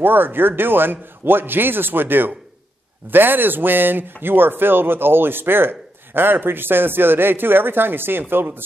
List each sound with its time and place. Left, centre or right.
0.0 s a man's voice: right